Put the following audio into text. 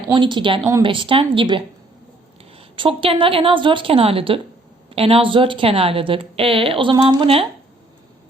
12gen, 15gen gibi. Çokgenler en az 4 kenarlıdır. En az 4 kenarlıdır. O zaman bu ne?